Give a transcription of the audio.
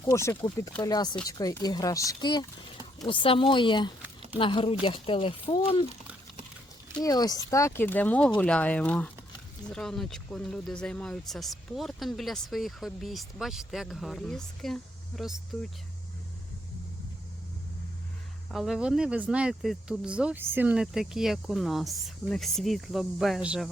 Кошику під колясочкою іграшки, у самої на грудях телефон. І ось так ідемо, гуляємо. Зраночку люди займаються спортом біля своїх обійсть. Бачите, як гарно. Берізки ростуть. Але вони, ви знаєте, тут зовсім не такі, як у нас. У них світло бежеве.